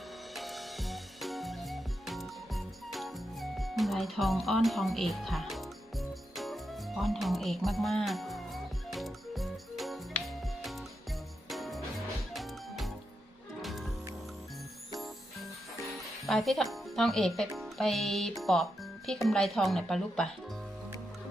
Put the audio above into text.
กำไรทองอ้อนทองเอกค่ะ อ้อนทองเอกมากๆ ไปพี่ทองเอกไปปอบพี่กำไรทองหน่อยไปลูกไป